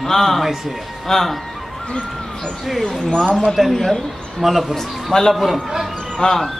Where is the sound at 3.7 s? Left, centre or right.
Centre.